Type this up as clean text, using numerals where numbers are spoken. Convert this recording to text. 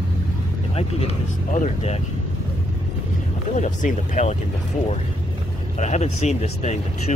It might be at this other deck. I feel like I've seen the Pelican before, but I haven't seen this thing, the